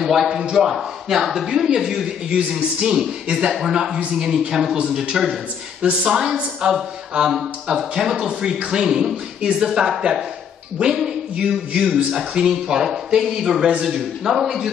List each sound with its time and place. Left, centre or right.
0.0 s speech: centre
3.3 s speech: right
4.1 s speech: centre
10.8 s speech: right; by 14.6 s centre